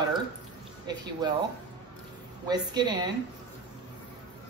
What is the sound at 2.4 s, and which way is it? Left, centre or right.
Speech, centre.